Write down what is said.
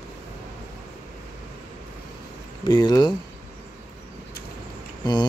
Bill.